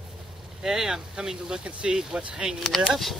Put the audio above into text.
Okay, I'm coming to look and see what's hanging up.